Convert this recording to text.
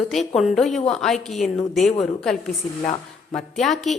ಜೊತೆ ಕೊಂಡೊಯ್ಯುವ ಆಯ್ಕೆಯನ್ನು ದೇವರು ಕಲ್ಪಿಸಿಲ್ಲ. ಮತ್ಯಾಕೆ?